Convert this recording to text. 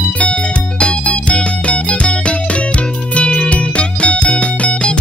(no speech)